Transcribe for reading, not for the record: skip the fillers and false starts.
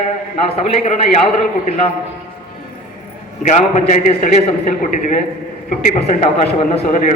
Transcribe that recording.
ನಾವು ಸಬಲೀಕರಣ ಯಾವುದ್ರಲ್ಲಿ ಕೊಟ್ಟಿಲ್ಲ? ಗ್ರಾಮ ಪಂಚಾಯಿತಿ, ಸ್ಥಳೀಯ ಸಂಸ್ಥೆಯಲ್ಲಿ ಕೊಟ್ಟಿದ್ದೀವಿ. 50% ಅವಕಾಶವನ್ನು ಸೋದರಿ.